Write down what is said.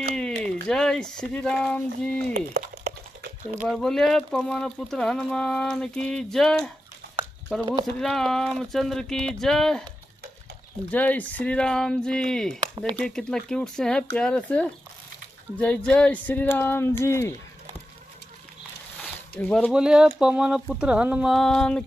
जय श्री राम जी। एक बार बोलिए पवन पुत्र हनुमान की जय, प्रभु श्री रामचंद्र की जय, जय श्री राम जी। देखिए कितना क्यूट से है, प्यारे से। जय जय श्री राम जी। एक बार बोलिए पवन पुत्र हनुमान।